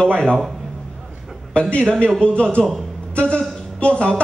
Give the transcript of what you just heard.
外劳，本地人没有工作做，这是多少？